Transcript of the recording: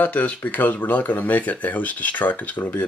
Got this because we're not going to make it a Hostess truck. It's going to be a